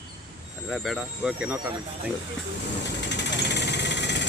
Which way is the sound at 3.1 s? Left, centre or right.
Left.